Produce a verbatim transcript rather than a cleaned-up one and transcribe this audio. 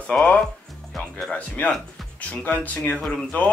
연결하시면 중간층의 흐름도.